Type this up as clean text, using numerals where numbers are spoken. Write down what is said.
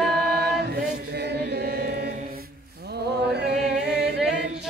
Alle stelle, o Re del